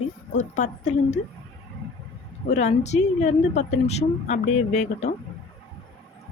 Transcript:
ஒரு 10லேருந்து ஒரு 5லேருந்து 10 நிமிஷம் அப்படியே வேகட்டும்.